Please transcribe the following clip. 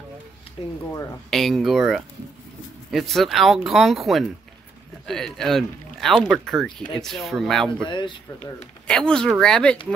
Angora. Angora. It's an Algonquin. Albuquerque. It's from Albuquerque. That was a rabbit.